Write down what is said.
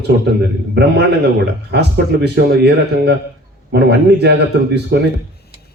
చూడటం జరిగింది. బ్రహ్మాండంగా కూడా హాస్పిటల్ విషయంలో ఏ రకంగా మనం అన్ని జాగ్రత్తలు తీసుకొని.